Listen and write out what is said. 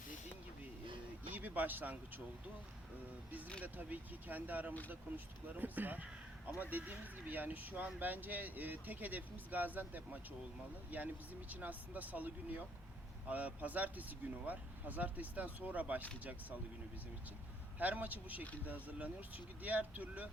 Dediğin gibi iyi bir başlangıç oldu. Bizim de tabii ki kendi aramızda konuştuklarımız var. Ama dediğimiz gibi yani şu an bence tek hedefimiz Gaziantep maçı olmalı. Yani bizim için aslında salı günü yok. Pazartesi günü var. Pazartesiden sonra başlayacak salı günü bizim için. Her maçı bu şekilde hazırlanıyoruz. Çünkü diğer türlü